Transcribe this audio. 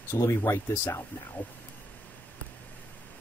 So let me write this out now.